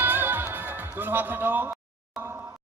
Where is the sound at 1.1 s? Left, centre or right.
Right.